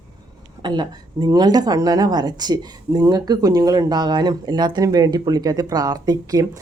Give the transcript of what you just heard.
അല്ല, നിങ്ങളുടെ കണ്ണനെ വരച്ച് നിങ്ങൾക്ക് കുഞ്ഞുങ്ങളുണ്ടാകാനും എല്ലാത്തിനും വേണ്ടി പുള്ളിക്കകത്ത് പ്രാർത്ഥിക്കുകയും.